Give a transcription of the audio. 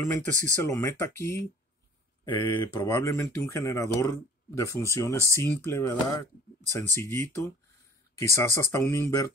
Probablemente sí se lo meta aquí. Probablemente un generador de funciones simple, ¿verdad? Sencillito. Quizás hasta un inverter.